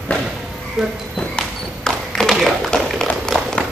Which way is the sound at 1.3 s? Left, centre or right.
Centre.